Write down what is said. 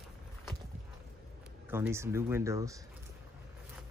Gonna need some new windows.